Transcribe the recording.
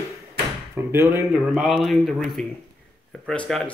From building to remodeling to roofing at Prescott.